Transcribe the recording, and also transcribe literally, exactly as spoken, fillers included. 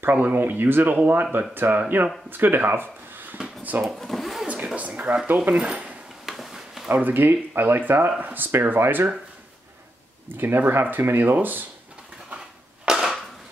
Probably won't use it a whole lot, but uh, you know, it's good to have. So let's get this thing cracked open. Out of the gate, I like that. Spare visor. You can never have too many of those.